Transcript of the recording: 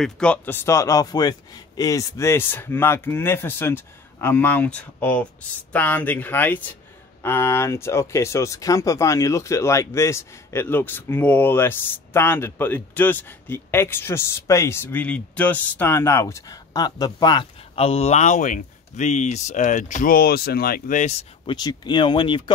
We've got to start off with is this magnificent amount of standing height. And okay, so it's a campervan, you look at it like this, it looks more or less standard, but it does, the extra space really does stand out at the back, allowing these drawers in like this, which you know, when you've